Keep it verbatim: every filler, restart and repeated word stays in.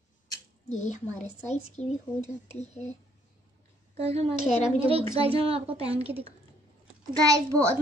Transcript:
ये हमारे साइज की भी हो जाती है। गाइस हमारे खैर अभी तो गाइस हम आपको पहन के दिखा। गाइस बहुत।